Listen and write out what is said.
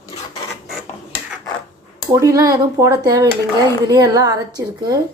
பொடியெலாம் எதுவும் போட தேவையில்லைங்க, இதுலேயே எல்லாம் அரைச்சிருக்கு.